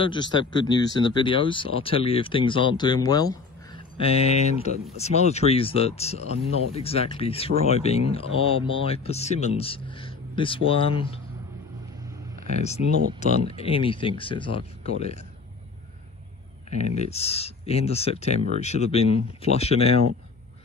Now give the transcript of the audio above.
Don't just have good news in the videos. I'll tell you if things aren't doing well. And some other trees that are not exactly thriving are my persimmons. This one has not done anything since I've got it. And it's the end of September. It should have been flushing out.